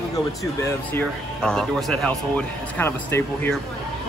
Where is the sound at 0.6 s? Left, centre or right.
Centre.